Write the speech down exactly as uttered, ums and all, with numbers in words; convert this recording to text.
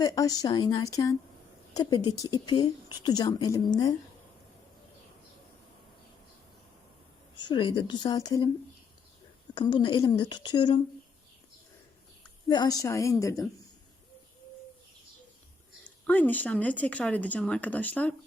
Ve aşağı inerken tepedeki ipi tutacağım elimle. Şurayı da düzeltelim. Bakın bunu elimde tutuyorum ve aşağıya indirdim. Aynı işlemleri tekrar edeceğim arkadaşlar.